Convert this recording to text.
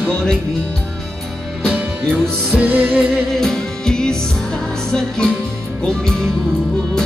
Agora em mim. Eu sei que estás aqui comigo.